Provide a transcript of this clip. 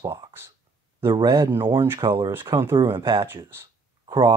Blocks. The red and orange colors come through in patches.